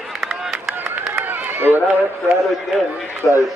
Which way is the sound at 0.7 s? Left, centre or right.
Right.